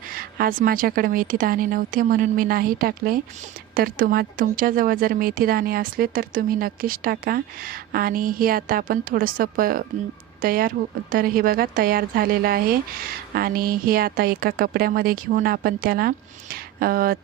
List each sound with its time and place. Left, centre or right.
0.1 s a woman's voice: right